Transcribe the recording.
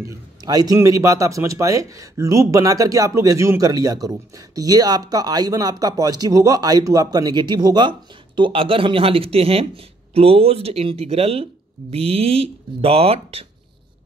I think मेरी बात आप समझ पाए। लूप बना करके आप लोग एज्यूम कर लिया करो। तो ये आपका I1 आपका पॉजिटिव होगा, I2 आपका नेगेटिव होगा। तो अगर हम यहां लिखते हैं closed integral B dot।